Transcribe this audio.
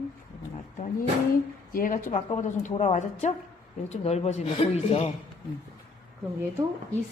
그리고 났더니 얘가 좀 아까보다 좀 돌아와졌죠? 여기 좀 넓어진 거 보이죠? 그럼 얘도 이